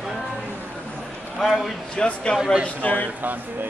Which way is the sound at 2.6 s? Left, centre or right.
Left.